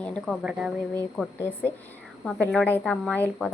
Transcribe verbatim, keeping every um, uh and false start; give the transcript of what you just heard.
అంటే కొబ్బరికాయ ఇవి కొట్టేసి మా పిల్లోడైతే అమ్మాయి వెళ్ళిపోదాం.